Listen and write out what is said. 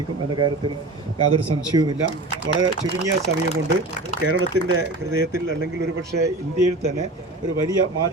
എന്ന കാര്യത്തിൽ യാതൊരു സംശയവുമില്ല. വളരെ ചുരുങ്ങിയ സമയം കൊണ്ട് കേരളത്തിന്റെ ഹൃദയത്തിൽ അല്ലെങ്കിൽ ഒരുപക്ഷെ ഇന്ത്യയിൽ തന്നെ ഒരു വലിയ മാറ്റം.